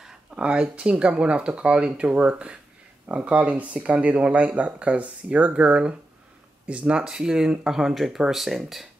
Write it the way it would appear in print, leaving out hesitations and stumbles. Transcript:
I think I'm going to have to call into work and call in sick, and they don't like that because your girl is not feeling 100%.